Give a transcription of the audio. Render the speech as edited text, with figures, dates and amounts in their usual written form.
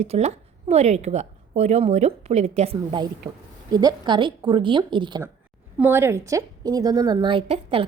മോരൊഴിക്കുക. ഓരോ മോരും പുളി വ്യത്യാസമുണ്ടായിരിക്കും. ഇത് കറി കുറുകിയും ഇരിക്കണം. മോരൊഴിച്ച് ഇനി ഇതൊന്ന് നന്നായിട്ട്.